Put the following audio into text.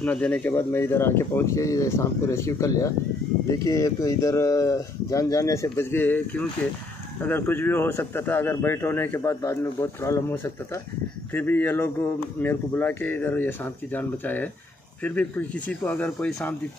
सूचना देने के बाद मैं इधर आके पहुंच के ये सांप को रेस्क्यू कर लिया। देखिए एक इधर जान जाने से बच गए, क्योंकि अगर कुछ भी हो सकता था, अगर बाइट होने के बाद बाद में बहुत प्रॉब्लम हो सकता था। फिर भी ये लोग मेरे को बुला के इधर ये सांप की जान बचाए है। फिर भी कोई किसी को अगर कोई सांप दिखती।